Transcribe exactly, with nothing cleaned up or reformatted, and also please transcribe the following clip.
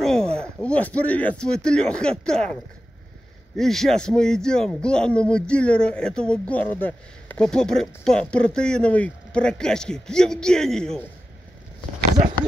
Здорово! Вас приветствует Леха Танк! И сейчас мы идем к главному дилеру этого города по, по, по протеиновой прокачке, к Евгению! Заходим!